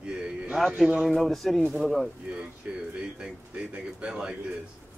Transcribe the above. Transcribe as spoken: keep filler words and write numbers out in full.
Yeah, yeah. A lot of people don't even know what the city used to look like. Yeah, kill. They think they think it been like this.